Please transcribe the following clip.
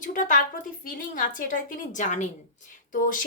কিছুটা তার প্রতি ফিলিং আছে, এটা তিনি জানেন। তো।